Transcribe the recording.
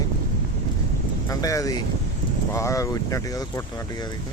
అంటే అది బాగా కొట్టినట్టు కాదు, కొట్టినట్టు కాదు.